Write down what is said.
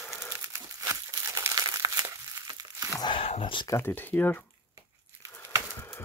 Let's cut it here.